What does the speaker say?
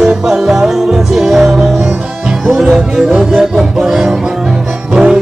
Palabras llegaba, pura que no te acompañaba.